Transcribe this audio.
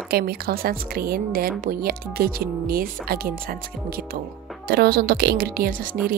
chemical sunscreen dan punya 3 jenis agen sunscreen gitu. Terus untuk ingredients sendiri.